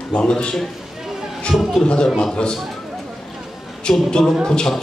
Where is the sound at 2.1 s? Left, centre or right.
Centre.